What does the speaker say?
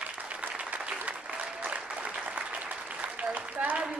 And a fabulous.